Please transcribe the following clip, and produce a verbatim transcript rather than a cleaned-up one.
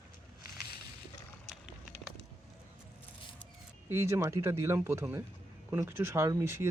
এই যে মাটিটা দিলাম প্রথমে, কোনো কিছু সার মিশিয়ে।